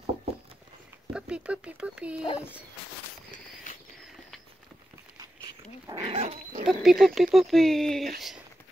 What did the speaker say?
Puppy, puppy, puppies. Puppy, puppy, puppies.